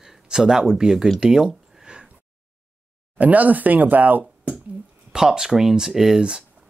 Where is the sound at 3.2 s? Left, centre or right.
Right.